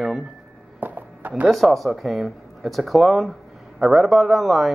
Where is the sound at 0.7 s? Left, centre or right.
Right.